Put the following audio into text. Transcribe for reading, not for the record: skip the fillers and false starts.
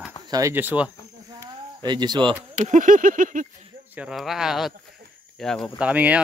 Sa Joshua. Ay Joshua. Shout out. Yeah, pupunta kami ngayon.